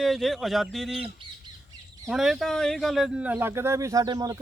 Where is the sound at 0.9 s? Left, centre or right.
Right.